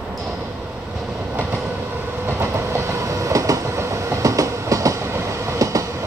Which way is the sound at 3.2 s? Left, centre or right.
Right.